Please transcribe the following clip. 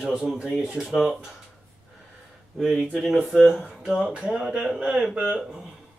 Or something. It's just not really good enough for dark hair, I don't know, but.